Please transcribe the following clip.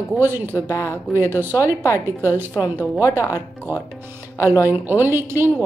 Goes into the bag where the solid particles from the water are caught, allowing only clean water.